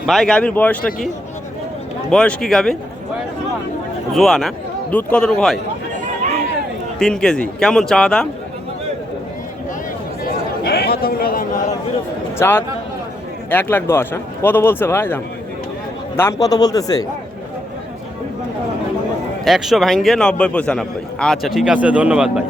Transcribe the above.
ভাই গাভীর বয়সটা কি? বয়স কি গাভীর? জোয়া না? দুধ কতটুকু হয়? 3 কেজি। কেমন চাওয়া দাম? চা 1,10,000। হ্যাঁ, কত বলছে ভাই দাম? দাম কত বলতেছে? 100 ভাঙ্গে 90 95। আচ্ছা ঠিক আছে, ধন্যবাদ ভাই।